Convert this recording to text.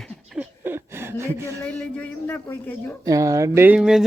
લેજો, લઈ લેજો, એમ ના કોઈ કેજો. ડે મેં.